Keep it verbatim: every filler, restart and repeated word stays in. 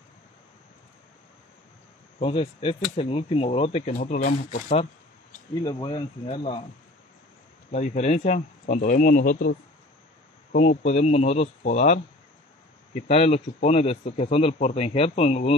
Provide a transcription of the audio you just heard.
Entonces este es el último brote que nosotros le vamos a cortar y les voy a enseñar la, la diferencia cuando vemos nosotros cómo podemos nosotros podar, quitarle los chupones de, que son del portainjerto. En algunos